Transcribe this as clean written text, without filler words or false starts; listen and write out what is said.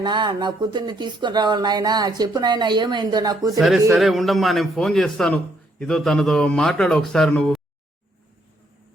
నా కూతుర్ని తీసుకుని రావాలి నాయనా, చెప్పు నాయనా, ఏమైందో నా కూతురికి. సరే సరే ఉండమ్మా, నేను ఫోన్ చేస్తాను. ఇదో తనతో మాట్లాడు ఒకసారి నువ్వు.